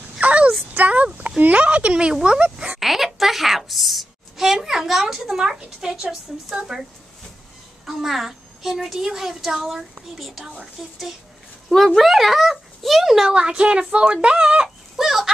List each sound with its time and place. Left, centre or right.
0.2 s a sound: right
1.4 s speech: right
2.8 s a woman's voice: centre
13.3 s speech: centre
15.0 s a woman's voice: centre